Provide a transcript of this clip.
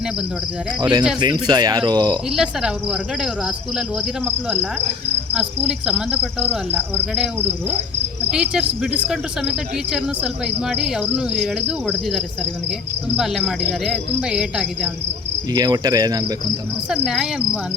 ಬಂದು ಹೊಡೆದಿದ್ದಾರೆ. ಅವ್ರೇನು ಫ್ರೆಂಡ್ಸಾ ಯಾರು? ಇಲ್ಲ ಸರ್, ಅವರು ಹೊರಗಡೆಯವರು. ಆ ಸ್ಕೂಲಲ್ಲಿ ಓದಿರೋ ಮಕ್ಕಳು ಅಲ್ಲ, ಆ ಸ್ಕೂಲಿಗೆ ಸಂಬಂಧಪಟ್ಟವರು ಅಲ್ಲ, ಹೊರಗಡೆ ಹುಡುಗರು. ಟೀಚರ್ಸ್ ಬಿಡಿಸ್ಕೊಂಡ್ರು ಸಮೇತ ಟೀಚರ್ನು ಸ್ವಲ್ಪ ಇದು ಮಾಡಿ ಅವ್ರನ್ನೂ ಎಳೆದು ಹೊಡೆದಿದ್ದಾರೆ ಸರ್. ಇವನಿಗೆ ತುಂಬ ಹಲ್ಲೆ ಮಾಡಿದ್ದಾರೆ, ತುಂಬ ಏಟಾಗಿದೆ ಅವನಿಗೆ. ಈಗ ಒಟ್ಟಾರೆ ಏನಾಗಬೇಕು ಅಂತ? ಸರ್, ನ್ಯಾಯ.